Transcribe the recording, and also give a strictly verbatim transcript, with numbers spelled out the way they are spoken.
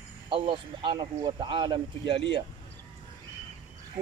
Allah subhanahu wa ta'ala ametujalia.